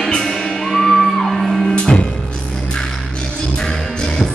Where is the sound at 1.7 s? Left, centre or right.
Left.